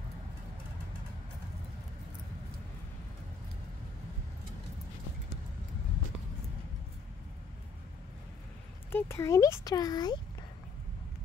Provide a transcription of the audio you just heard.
The tiny stripe.